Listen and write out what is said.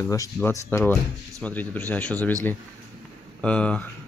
22. Смотрите, друзья, еще завезли.